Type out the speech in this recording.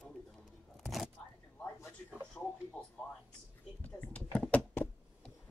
Heineken Light lets you control people's minds. It doesn't do that.